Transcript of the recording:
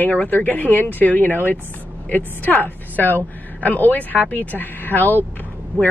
Or what they're getting into, you know, it's tough. So I'm always happy to help where